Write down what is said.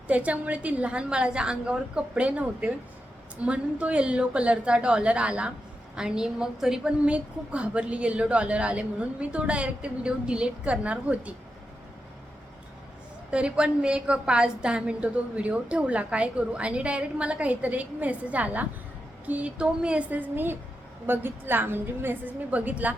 त्याच्यामुळे ती लहान बाळाच्या अंगावर कपडे नव्हते, म्हणून तो येल्लो कलरचा डॉलर आला. आणि मग तरी पण मी खूप घाबरली, येल्लो डॉलर आले म्हणून मी तो direct video delete करणार होती. तरी पण मी एक 5-10 मिनटं तो व्हिडिओ ठेवला, काय करू. आणि डायरेक्ट मला काहीतरी एक मेसेज आला की तो मेसेज मी बघितला, म्हणजे मेसेज मी बघितला.